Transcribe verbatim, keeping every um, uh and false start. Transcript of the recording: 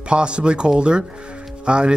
possibly colder. Uh, and